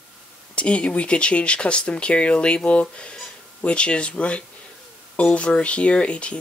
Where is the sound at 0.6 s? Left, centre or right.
Left.